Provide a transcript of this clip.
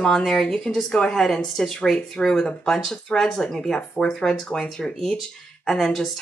On there, you can just go ahead and stitch right through with a bunch of threads, like maybe have 4 threads going through each, and then just